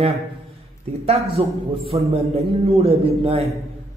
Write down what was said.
Thì tác dụng của phần mềm đánh lô đề bịp này.